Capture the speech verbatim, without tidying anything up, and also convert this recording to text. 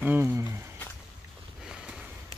Mm.